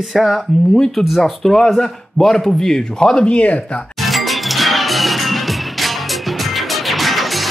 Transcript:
Muito desastrosa. Bora pro vídeo. Roda a vinheta!